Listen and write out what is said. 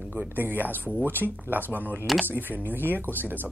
Good. Thank you guys for watching. Last but not least, if you're new here, consider